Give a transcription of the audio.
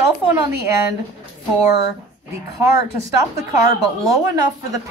Cell phone on the end for the car to stop the car, but low enough for the